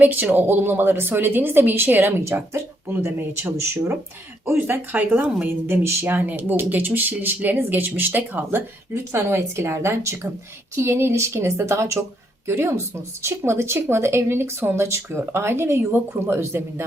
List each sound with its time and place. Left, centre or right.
0.0 s speech: right
5.6 s speech: right